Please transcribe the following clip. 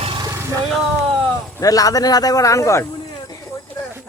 লাদেনের হাতে একবার রান কর।